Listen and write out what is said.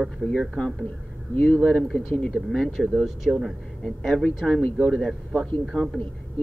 For your company. You let him continue to mentor those children. And every time we go to that fucking company, he